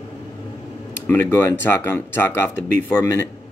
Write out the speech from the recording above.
I'm gonna go ahead and talk off the beat for a minute.